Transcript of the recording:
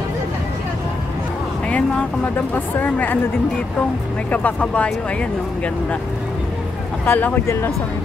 Ayan mga kamadam ka sir, may ano din dito. May kabakabayo. Ayan, no, ang ganda. Akala ko dyan lang sa may